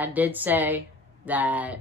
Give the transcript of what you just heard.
I did say that.